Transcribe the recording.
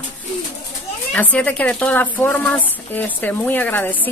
Así es de que de todas formas, muy agradecida.